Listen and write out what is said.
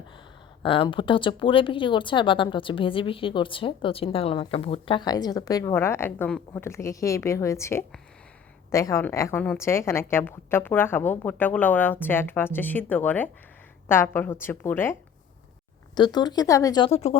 ভুট্টা হচ্ছে পুড়ে বিক্রি করছে আর বাদামটা হচ্ছে ভেজে বিক্রি করছে। তো চিন্তা করলাম একটা ভুট্টা খাই, যেহেতু পেট ভরা, একদম হোটেল থেকে খেয়ে বের হয়েছে। তো এখন এখন হচ্ছে এখানে একটা ভুট্টা পোড়া খাবো। ভুট্টাগুলো ওরা হচ্ছে অ্যাট ফার্স্টে সিদ্ধ করে, তারপর হচ্ছে পুড়ে। তো তুর্কিতে আমি যতটুকু